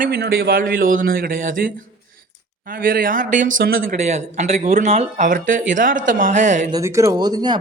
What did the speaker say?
என்னுடைய வாழ்வில் ஓதுனது கிடையாது, நான் வேறு யார்கிட்டையும் சொன்னதும் கிடையாது. அன்றைக்கு ஒரு நாள் அவர்கிட்ட யதார்த்தமாக இந்த திக்ரை ஓதுங்க.